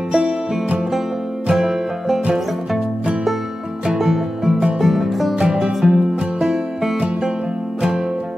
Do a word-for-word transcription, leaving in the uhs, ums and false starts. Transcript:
(no speech)